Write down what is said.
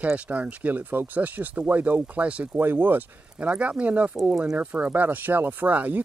Cast iron skillet, folks. That's just the way the old classic way was. And I got me enough oil in there for about a shallow fry. You